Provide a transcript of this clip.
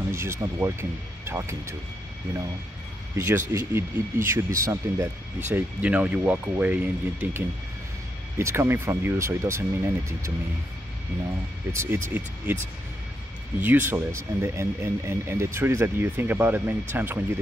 Is just not working talking to, you know. It's just, it should be something that you say, you know, you walk away and you're thinking, it's coming from you, so it doesn't mean anything to me, you know. It's useless. And the truth is that you think about it many times when you